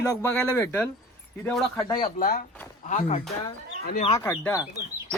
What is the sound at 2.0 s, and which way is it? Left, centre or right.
Speech, left.